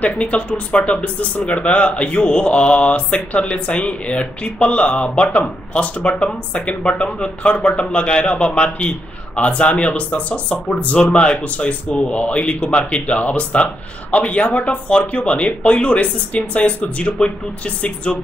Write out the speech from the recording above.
Technical टुल्सबाट विश्लेषण गर्दा यो सेक्टरले चाहिँ triple bottom, first bottom, second bottom र थर्ड बटम लगाएर अब माथि जाने अवस्था छ। सपोर्ट जोनमा आएको छ यसको अहिलेको मार्केट अवस्था। अब यहाँबाट फर्क्यो भने पहिलो रेसिस्टेन्स चाहिँ यसको 0.236 जो।